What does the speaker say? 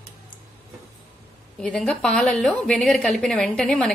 ఈ విధంగా పాలల్లో వెనిగర్ కలిపిన వెంటనే మనకి